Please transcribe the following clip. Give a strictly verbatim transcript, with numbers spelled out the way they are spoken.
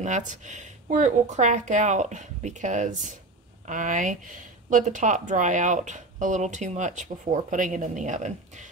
And that's where it will crack out because I let the top dry out a little too much before putting it in the oven.